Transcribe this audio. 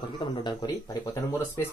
କରିକି ତମେ note down କରିପାରିବ। ତେଣୁ ମୋର ସ୍ପେସ୍।